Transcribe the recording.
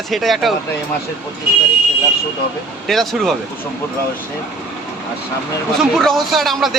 সেটাই একটা। এই মাসের 25 তারিখ ট্রেলার শুট হবে। ট্রেলার শুরু হবে। কুসুমপুর রহস্যের। আর সামনের কুসুমপুর রহস্য আমরা।